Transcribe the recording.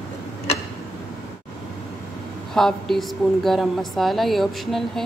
Half tea spoon गरम मसाला, ये optional है।